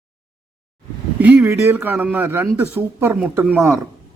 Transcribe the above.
ഈ വീഡിയോയിൽ കാണുന്ന രണ്ട് സൂപ്പർ മുട്ടന്മാർ.